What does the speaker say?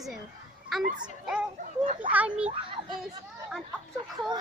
Zoo. And here behind me is an obstacle.